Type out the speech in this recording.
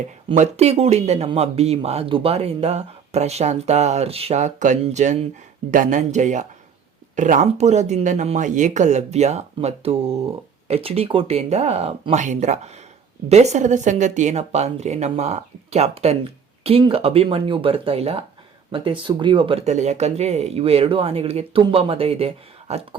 ಮತ್ತಿಗೂಡಿಂದ ನಮ್ಮ ಭೀಮ, ದುಬಾರೆಯಿಂದ ಪ್ರಶಾಂತ, ಹರ್ಷ, ಕಂಜನ್, ಧನಂಜಯ, ರಾಂಪುರದಿಂದ ನಮ್ಮ ಏಕಲವ್ಯ ಮತ್ತು HD ಕೋಟೆಯಿಂದ ಮಹೇಂದ್ರ. ಬೇಸರದ ಸಂಗತಿ ಏನಪ್ಪ ಅಂದರೆ ನಮ್ಮ ಕ್ಯಾಪ್ಟನ್ ಕಿಂಗ್ ಅಭಿಮನ್ಯು ಬರ್ತಾ ಇಲ್ಲ ಮತ್ತು ಸುಗ್ರೀವ ಬರ್ತಾ ಇಲ್ಲ. ಯಾಕಂದರೆ ಇವು ಎರಡು ಆನೆಗಳಿಗೆ ತುಂಬ ಮದ ಇದೆ. ಅದಕ್ಕೂ.